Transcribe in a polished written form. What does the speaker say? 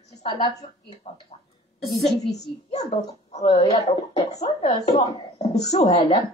C'est sa nature qui est comme ça. C'est difficile. Il y a d'autres personnes sont بالسهولة.